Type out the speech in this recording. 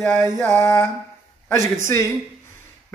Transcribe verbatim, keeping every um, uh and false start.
Yeah, yeah. As you can see,